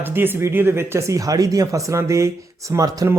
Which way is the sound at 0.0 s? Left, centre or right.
Right.